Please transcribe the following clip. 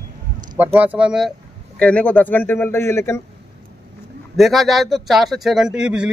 वर्तमान समय में कहने को 10 घंटे मिल रही है, लेकिन देखा जाए तो 4 से 6 घंटे ही बिजली।